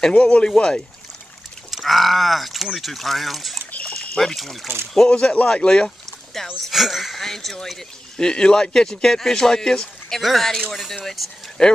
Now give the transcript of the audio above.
And what will he weigh? 22 pounds, maybe 24. What was that like, Leah? That was fun. I enjoyed it. You like catching catfish like this? Everybody ought to do it.